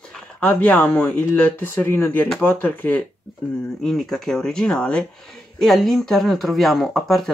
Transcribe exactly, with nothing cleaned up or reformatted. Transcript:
Abbiamo il tesserino di Harry Potter che mh, indica che è originale e all'interno troviamo, a parte